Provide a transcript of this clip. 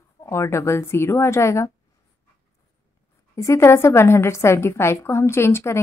और 00 आ जाएगा। इसी तरह से 175 को हम चेंज करेंगे।